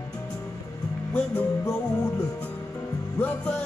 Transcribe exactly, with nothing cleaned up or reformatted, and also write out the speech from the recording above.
When the road looks rough.